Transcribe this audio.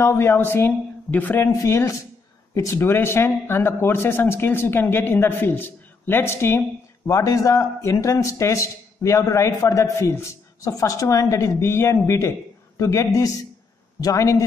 Now we have seen different fields, its duration and the courses and skills you can get in that fields. Let's see what is the entrance test we have to write for that fields. So first one, that is BE and BTech. To get this, join in this.